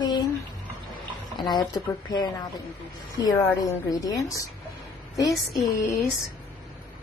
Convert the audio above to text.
And I have to prepare now the ingredients. Here are the ingredients. This is